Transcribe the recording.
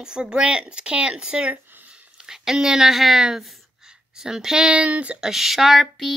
For breast cancer. And then I have some pens, a Sharpie.